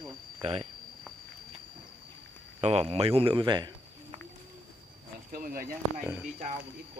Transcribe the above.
Đấy. Nó bảo mấy hôm nữa mới về. Thưa mọi người nhé, hôm nay mình đi trao một ít.